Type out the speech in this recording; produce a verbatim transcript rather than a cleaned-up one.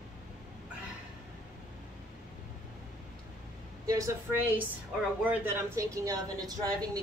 There's a phrase or a word that I'm thinking of, and it's driving me